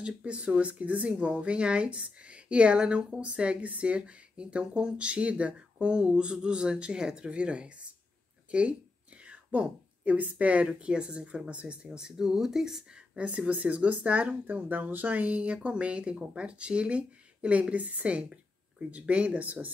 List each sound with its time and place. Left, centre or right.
0.0 s a woman's voice: right
12.0 s speech: centre
13.5 s speech: right
14.4 s speech: right